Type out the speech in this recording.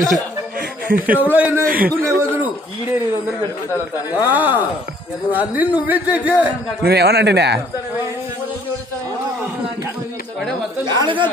ఎవరైనా ఎత్తుకునే వదులు. అన్ని నువ్వే. నువ్వేమనంటేనే?